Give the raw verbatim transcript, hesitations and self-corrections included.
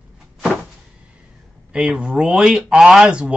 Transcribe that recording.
A Roy Oswalt.